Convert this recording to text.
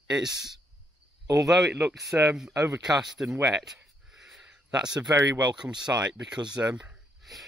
It's, although it looks overcast and wet, that's a very welcome sight because